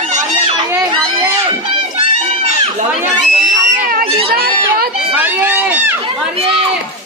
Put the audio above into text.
मारिए मारिए मारिए मारिए।